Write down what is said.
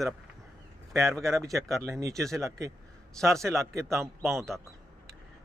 ज़रा पैर वगैरह भी चेक कर लें, नीचे से लग के सर से लग के पाँव तक।